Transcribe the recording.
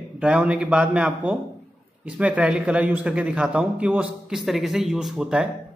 Dry होने के बाद मैं आपको इसमें acrylic colour use करके दिखाता हूँ कि वो किस तरीके से यूज़ होता है।